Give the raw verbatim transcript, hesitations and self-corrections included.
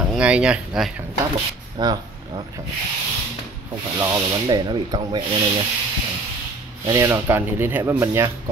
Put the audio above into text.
Thẳng ngay nha, đây thẳng tắp luôn. À, đó, thẳng, không phải lo về vấn đề nó bị cong vẹo nha đây nha. Anh em nào cần thì liên hệ với mình nha.